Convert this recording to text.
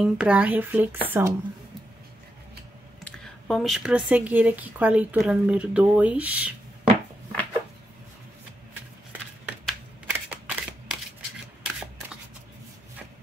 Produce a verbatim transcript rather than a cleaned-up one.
Para reflexão. Vamos prosseguir aqui com a leitura número dois.